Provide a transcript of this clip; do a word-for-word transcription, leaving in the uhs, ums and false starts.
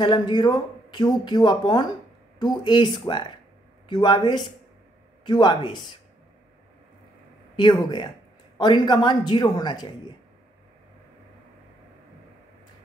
Epsilon zero Q Q upon two A square, Q आवेश Q आवेश, ये हो गया, और इनका मान जीरो होना चाहिए।